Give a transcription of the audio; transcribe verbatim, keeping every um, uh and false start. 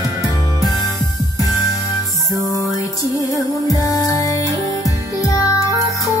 Rồi chiều nay lá khô.